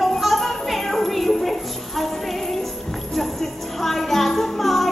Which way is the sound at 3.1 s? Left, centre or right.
Centre.